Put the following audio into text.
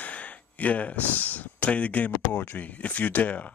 Yes, play the game of poetry, if you dare.